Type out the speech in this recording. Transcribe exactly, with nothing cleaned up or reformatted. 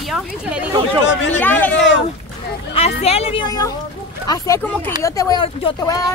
Yo y le digo, mira, le digo yo, hacé, le digo yo, hacé como que yo te voy a, yo te voy a dar.